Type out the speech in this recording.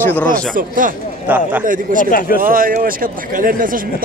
الرجع. السوق طاح. طاح. هذيك واش كتضحك، واش كتضحك على الناس؟ اش.